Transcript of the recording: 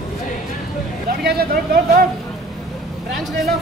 दौड़ गया, दौड़ दौड़ दौड़, ब्रांच ले लो।